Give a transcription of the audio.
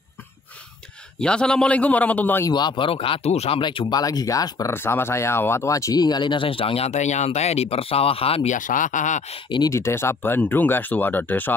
Ya, assalamualaikum warahmatullahi wabarakatuh. Sampai jumpa lagi guys bersama saya Watu Aji. Kali ini saya sedang nyantai-nyantai di persawahan biasa. Ini di desa Bandung guys, tuh ada desa.